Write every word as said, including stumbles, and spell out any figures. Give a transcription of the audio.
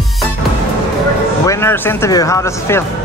Winner's interview, how does it feel?